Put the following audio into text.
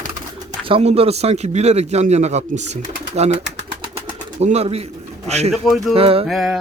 Sen bunları sanki bilerek yan yana katmışsın. Yani bunlar bir şey. Ayrı koydu. He. He.